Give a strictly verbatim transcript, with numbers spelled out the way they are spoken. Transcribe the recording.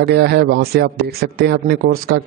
गया है, वहां से आप देख सकते हैं अपने कोर्स का।